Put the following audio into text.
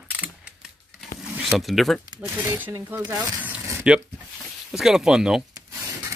Something different. Liquidation and closeout. Yep. It's kind of fun, though.